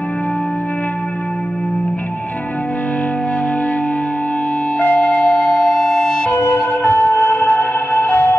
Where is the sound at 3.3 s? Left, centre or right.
Left.